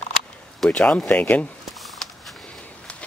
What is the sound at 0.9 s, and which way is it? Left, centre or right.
Speech, left.